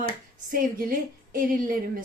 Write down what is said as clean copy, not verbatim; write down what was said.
Sevgili erillerimiz.